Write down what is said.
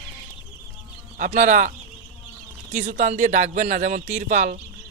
আপনারা কিছু টান দিয়ে ডাকবেন না, যেমন তিরপাল।